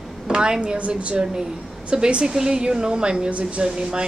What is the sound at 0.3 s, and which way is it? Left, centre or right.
A woman's voice, right.